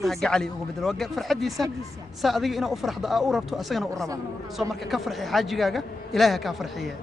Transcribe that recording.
Gacali ugu bedelo. Waa farxadiisa saa adiga inaa u farxdo aa u rabto, asagana u rabaa. Soo marka ka farxi xaajigaaga, Ilaahay ha kaa farxiye.